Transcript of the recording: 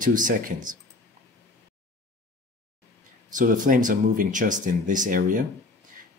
2 seconds. So the flames are moving just in this area.